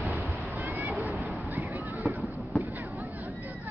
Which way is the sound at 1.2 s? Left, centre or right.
Right.